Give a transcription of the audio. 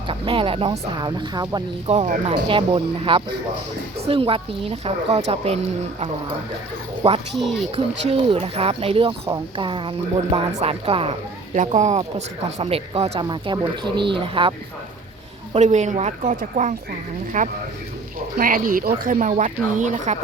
กับแม่และน้องสาวนะครับ วันนี้ก็มาแก้บนนะครับ ซึ่งวัดนี้นะครับก็จะเป็น วัดที่ขึ้นชื่อนะครับ ในเรื่องของการบนบานศาลกล่าว แล้วก็ประสบความสำเร็จก็จะมาแก้บนที่นี่นะครับ บริเวณวัดก็จะกว้างขวางนะครับ ในอดีตโอ๊ตเคยมาวัดนี้นะครับ